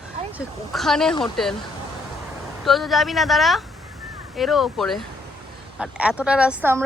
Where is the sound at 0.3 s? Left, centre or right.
Centre.